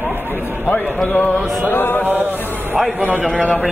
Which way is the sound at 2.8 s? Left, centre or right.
Centre.